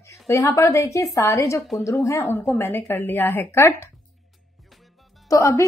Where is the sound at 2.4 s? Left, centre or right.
Left.